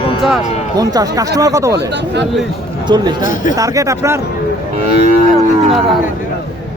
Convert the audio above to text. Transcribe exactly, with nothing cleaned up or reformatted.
পঞ্চাশ। পঞ্চাশ। কাস্টমার কত বলে? চল্লিশ। চল্লিশ। টার্গেট আপনার?